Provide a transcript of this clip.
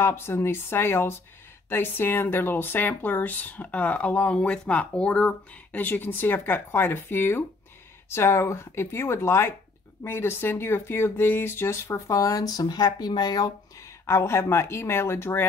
And these sales, they send their little samplers along with my order. And as you can see, I've got quite a few. So if you would like me to send you a few of these just for fun, some happy mail, I will have my email address.